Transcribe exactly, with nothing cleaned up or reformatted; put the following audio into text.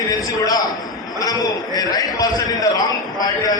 తెలిసి కూడా మనము a right person in the wrong party.